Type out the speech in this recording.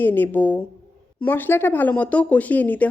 নেব। মশলাটা ভালো মতো কষিয়ে নিতে।